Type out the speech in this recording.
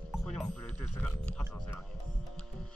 これでも Bluetooth が発動するわけです。